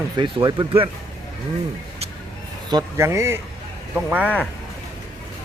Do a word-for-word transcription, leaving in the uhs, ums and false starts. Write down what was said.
สวยๆเพื่อนๆอืม สดอย่างนี้ต้องมา